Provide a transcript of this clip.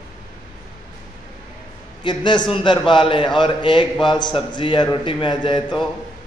कितने सुंदर बाल है, और एक बाल सब्जी या रोटी में आ जाए तो।